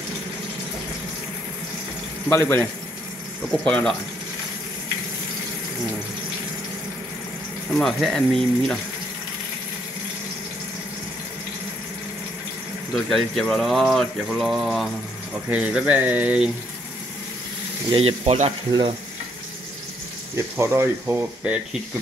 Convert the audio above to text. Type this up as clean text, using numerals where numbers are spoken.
ဘၣ်လံပှဲၤန့ၣ်, ပကိၢ်ခိးလီၤဒီး, မ့ၢ်ဖဲအမံၤမံၤလီၤ, ဒိးကဲဖိလီၤ, ကဲဖိလီၤ, OK, bye bye. ယဖီတၢ်ချၢ, ယဖီထီၣ်ယဖိပဲထံတ